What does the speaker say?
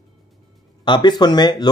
आप इस फोन में